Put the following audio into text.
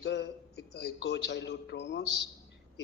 එක්කෝ චයිල්ඩ්හුඩ් ට්‍රෝමාස්.